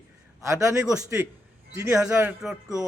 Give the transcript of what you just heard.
Adani গোষ্ঠীক 3000তকৈ।